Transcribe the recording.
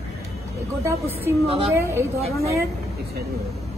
গোটা পশ্চিমবঙ্গে এই ধরনের।